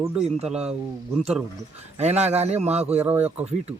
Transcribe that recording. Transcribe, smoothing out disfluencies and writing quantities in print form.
Road ఇంతలా గుంత road అయినా కానీ మాకు 21 ఫీటు.